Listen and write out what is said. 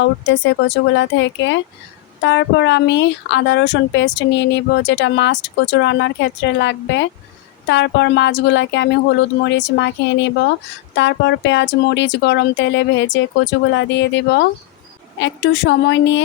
উঠতেছে কচুগুলা থেকে। তারপর আমি আদা রসুন পেস্ট নিয়ে নিব, যেটা মাস্ট কচু রান্নার ক্ষেত্রে লাগবে। তারপর মাছগুলাকে আমি হলুদ মরিচ মাখিয়ে নিব। তারপর পেঁয়াজ মরিচ গরম তেলে ভেজে কচুগুলা দিয়ে দিব। একটু সময় নিয়ে।